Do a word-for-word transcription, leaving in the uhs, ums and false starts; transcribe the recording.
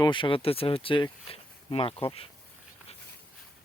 সমস্যা করতেছে হচ্ছে মাকড়।